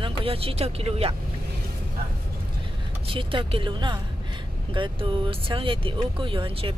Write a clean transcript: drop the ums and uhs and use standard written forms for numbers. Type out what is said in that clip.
Nó có do chỉ cho kilo vậy, chỉ cho kilo nè. Người tu sáng giờ thì u cũng dọn chế.